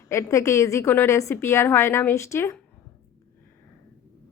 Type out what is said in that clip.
এর থেকে ইজি কোনো রেসিপি আর হয় না মিষ্টির।